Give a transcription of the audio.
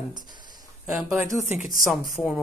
But I do think it's some form.